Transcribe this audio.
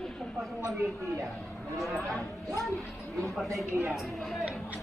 Kung pasong maliit yan, yung patay diyan.